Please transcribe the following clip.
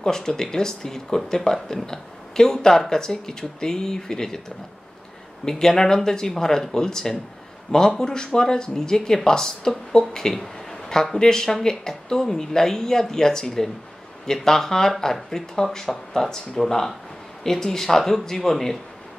কষ্ট দেখলে স্থির করতে পারতেন না। কেউ তার কাছে কিছুতেই ফিরে যেত না। বিজ্ঞানানন্দজি মহারাজ বলছেন, মহাপুরুষ মহারাজ নিজেকে বাস্তব পক্ষে ঠাকুরের সঙ্গে এত মিলাইয়া দিয়াছিলেন যে তাহার আর পৃথক সত্তা ছিল না। এটি সাধক জীবনের